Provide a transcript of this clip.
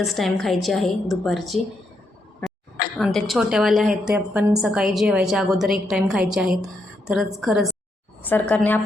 Time खायची आहे दुपारची. आणि ते छोट्यावाले आहेत ते पण सकाळी जेवायच्या अगोदर एक टाईम खायचे आहेत. तरच खरंच सरकारने.